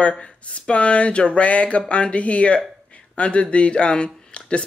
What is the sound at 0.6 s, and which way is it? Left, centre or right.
Speech, left.